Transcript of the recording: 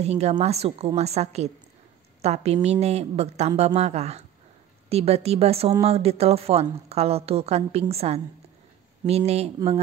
Sehingga masuk rumah sakit. Tapi Mine bertambah marah. Tiba-tiba Somer ditelepon kalau Turkan pingsan. Mine.